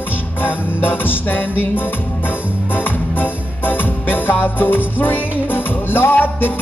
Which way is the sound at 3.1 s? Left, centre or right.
Left.